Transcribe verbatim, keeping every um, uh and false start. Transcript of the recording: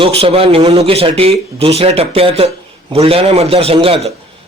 लोकसभा निवडणुकीसाठी दुसऱ्या टप्प्यात बुलढाणा मतदारसंघात.